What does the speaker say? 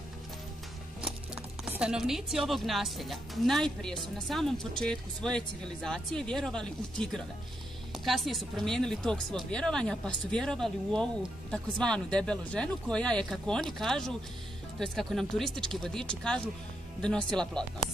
Stanovnici ovog naselja najprije su na samom početku svoje civilizacije vjerovali u tigrove. Kasnije su promijenili tok svog vjerovanja pa su vjerovali u ovu takozvanu debelu ženu koja je, kako oni kažu, to jest kako nam turistički vodiči kažu, donosila plodnost.